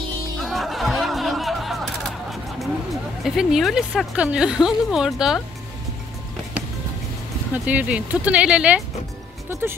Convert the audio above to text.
Efe niye öyle saklanıyor oğlum orada? Hadi yürüyün. Tutun el ele. Tutuşun.